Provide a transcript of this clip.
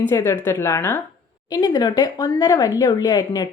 ചെയ്തെടുത്തിട്ടുള്ളതാണ്. ഇനി ഇതിലോട്ട് 1.5 വലിയ ഉള്ളി അരിഞ്ഞിട്ട്.